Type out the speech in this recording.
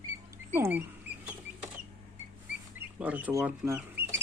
No, bardzo ładne.